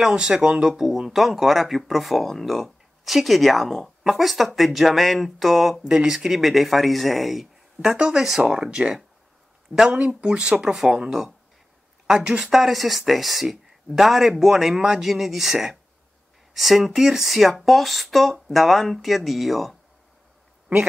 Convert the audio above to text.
Un secondo punto ancora più profondo. Ci chiediamo, ma questo atteggiamento degli scribi e dei farisei da dove sorge? Da un impulso profondo. Aggiustare se stessi, dare buona immagine di sé, sentirsi a posto davanti a Dio. Mica